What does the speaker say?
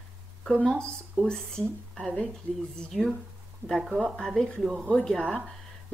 Commence aussi avec les yeux, d'accord? Avec le regard.